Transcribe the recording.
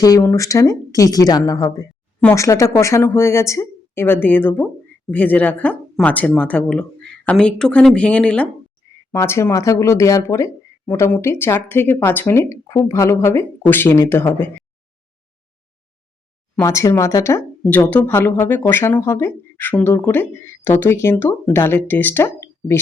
সেই অনুষ্ঠানে কি কি রান্না হবে। মশলাটা কষানো হয়ে গেছে, এবার দিয়ে দেবো ভেজে রাখা মাছের মাথাগুলো। আমি একটুখানি ভেঙে নিলাম। মাছের মাথাগুলো দেওয়ার পরে মোটামুটি 4 থেকে 5 মিনিট খুব ভালোভাবে কষিয়ে নিতে হবে। মাছের মাথাটা যত ভালোভাবে কষানো হবে সুন্দর করে, ততই কিন্তু ডালের টেস্টটা বেশি।